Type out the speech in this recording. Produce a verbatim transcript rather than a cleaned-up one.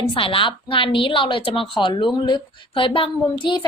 สายลับ งานนี้เราเลยจะมาขอล้วงลึก เผยบางมุมที่